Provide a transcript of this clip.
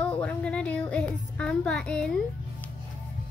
What I'm gonna do is unbutton.